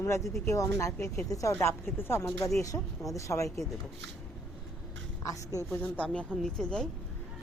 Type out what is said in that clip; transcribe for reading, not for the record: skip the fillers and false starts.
তোমরা যদি কেউ আমার নারকেল খেতে চাও, ডাব খেতে চাও, আমাদের বাড়ি এসো, তোমাদের সবাইকে দেবো। আজকে এই পর্যন্ত, আমি এখন নিচে যাই।